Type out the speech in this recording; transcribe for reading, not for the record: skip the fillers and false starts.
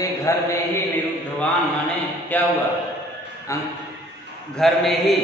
घर में ही निरुद्धवान माने क्या हुआ? घर में ही।